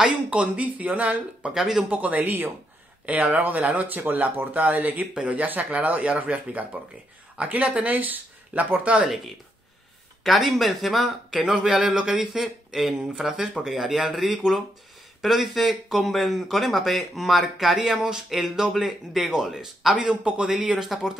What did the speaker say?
Hay un condicional, porque ha habido un poco de lío a lo largo de la noche con la portada del L'Équipe, pero ya se ha aclarado y ahora os voy a explicar por qué. Aquí la tenéis, la portada del L'Équipe. Karim Benzema, que no os voy a leer lo que dice en francés porque haría el ridículo, pero dice, con Mbappé marcaríamos el doble de goles. Ha habido un poco de lío en esta portada.